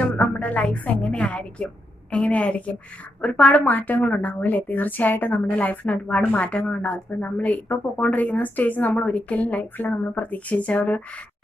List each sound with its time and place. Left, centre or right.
0.0 s a woman's voice: left
3.6 s a woman's voice: left